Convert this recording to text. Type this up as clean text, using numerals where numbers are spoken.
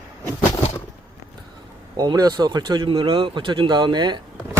오므려서 걸쳐준 다음에.